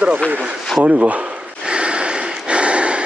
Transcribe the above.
더라고 이거. 어느 거.